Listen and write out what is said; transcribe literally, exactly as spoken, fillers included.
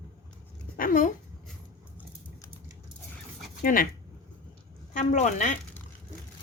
ป้าหมู นั่นน่ะ ทำหล่นนะ